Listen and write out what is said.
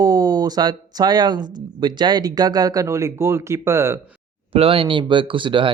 Sayang berjaya digagalkan oleh goalkeeper. Perlawanan ini berkesudahan.